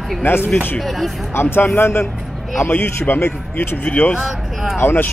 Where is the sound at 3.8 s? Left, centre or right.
Left.